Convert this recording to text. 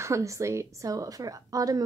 Honestly, so for autumn